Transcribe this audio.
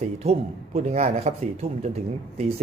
4 ทุ่มพูดง่ายๆนะครับ4 ทุ่มจนถึงตี